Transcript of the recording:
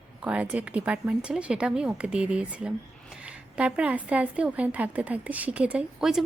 করার যে ডিপার্টমেন্ট ছিল সেটা আমি ওকে দিয়ে দিয়েছিলাম। তারপর আস্তে আস্তে ওখানে থাকতে থাকতে শিখে যাই। ওই যে।